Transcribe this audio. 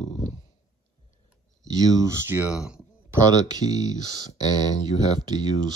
Use your product keys, and you have to use